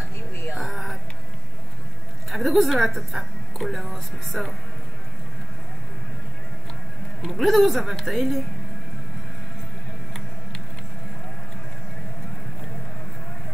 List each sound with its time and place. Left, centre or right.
0.6 s music: centre
2.3 s a woman's voice: centre
7.2 s a woman's voice: centre